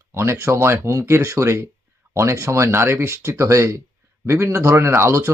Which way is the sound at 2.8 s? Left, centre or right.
Right.